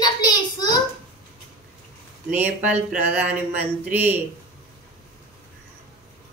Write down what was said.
Place. Nepal Pradhan Mantri.